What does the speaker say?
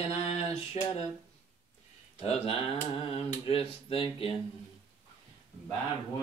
I shut up, 'cause I'm just thinking about what.